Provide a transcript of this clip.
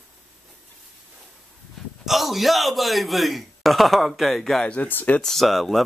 Oh yeah, baby! Okay, guys, it's 11.